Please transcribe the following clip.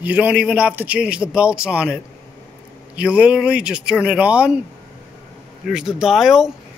You don't even have to change the belts on it. You literally just turn it on. Here's the dial.